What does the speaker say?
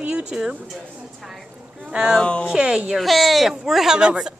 YouTube. Okay, you're stiff. Hey, we're having